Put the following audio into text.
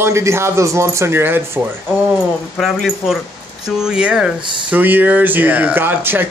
How long did you have those lumps on your head for? Oh, probably for 2 years. 2 years? You got checked.